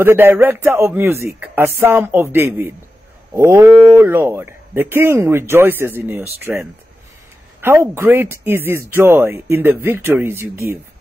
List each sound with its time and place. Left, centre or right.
0.0 s speech: centre